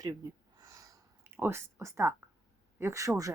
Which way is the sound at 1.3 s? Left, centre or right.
Right.